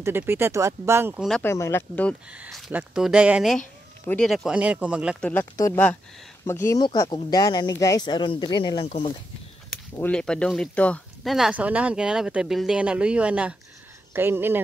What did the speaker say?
To dapita to atbang kung napay maglaktod laktoday ani. Pwede ra ko ani ko maglaktod-laktod ba. Maghimo ka kog dan ani guys aron diri na lang ko mag uli pa dong dito. Nana sa unahan kay na bitay building ana luyo ana kainin.